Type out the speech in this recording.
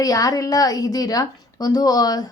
ಯಾರೆಲ್ಲ ಇದ್ದೀರಾ ಒಂದು.